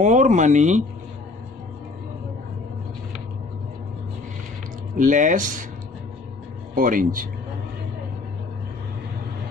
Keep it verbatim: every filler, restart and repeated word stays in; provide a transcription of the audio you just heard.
More money, less orange.